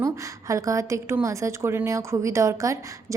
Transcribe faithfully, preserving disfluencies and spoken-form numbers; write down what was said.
হালকা হাতে একটু মাসাজ করে নেওয়া খুবই দরকার।